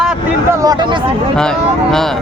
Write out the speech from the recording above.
তিনটা লটে নিছি। হ্যাঁ।